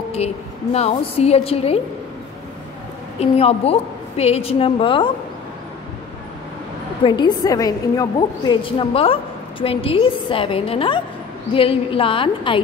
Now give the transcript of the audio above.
Okay, now see here children, in your book page number 27, in your book page number 27, है ना, we'll learn.